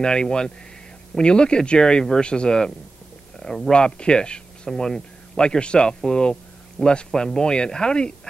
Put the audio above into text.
91. When you look at Jerry versus a Rob Kish, someone like yourself, a little less flamboyant, how do